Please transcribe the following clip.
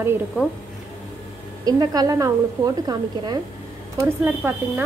இருக்கும். இந்த கல்லை நான் உங்களுக்கு போட்டு காமிக்கிறேன். ஒரு சிலர் பார்த்திங்கன்னா.